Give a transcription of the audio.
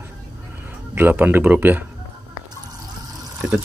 Rp8.000. Kita.